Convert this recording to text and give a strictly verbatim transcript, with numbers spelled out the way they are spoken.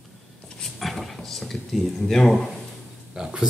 Allora, sacchettini, andiamo. Ah,